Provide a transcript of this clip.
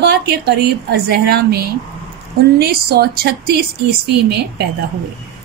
के करीब अज़हरा में 1936 ईस्वी में पैदा हुए।